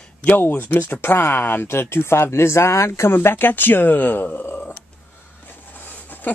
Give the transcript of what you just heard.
Yo, it's Mr. Prime, the 25 Nissan coming back at ya.